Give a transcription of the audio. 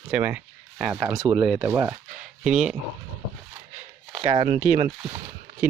ใช่ไหมตามสูตรเลย แต่ว่าทีนี้ การที่มัน ที่